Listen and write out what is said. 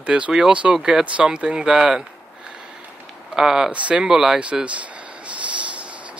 This we also get something that symbolizes.